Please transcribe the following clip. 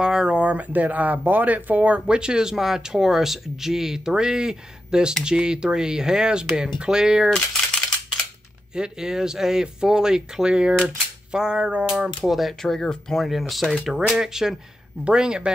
Firearm that I bought it for, which is my Taurus G3. This G3 has been cleared. It is a fully cleared firearm. Pull that trigger, point it in a safe direction, bring it back.